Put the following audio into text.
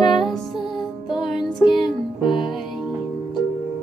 Grass and thorns can bind.